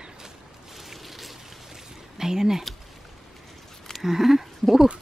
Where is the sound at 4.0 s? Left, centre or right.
Centre.